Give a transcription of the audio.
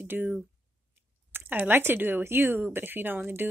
I'd like to do it with you, but if you don't want to do